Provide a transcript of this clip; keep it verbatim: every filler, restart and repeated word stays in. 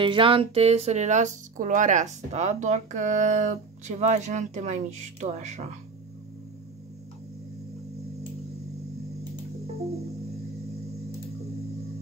Jante să le las culoarea asta, doar că ceva jante mai mișto așa.